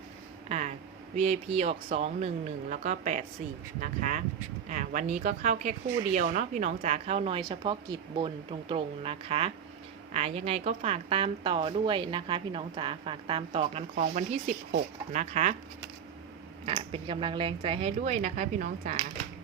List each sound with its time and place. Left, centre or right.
0.4 s a sound: right
1.1 s a woman's voice: right
16.6 s a woman's voice: right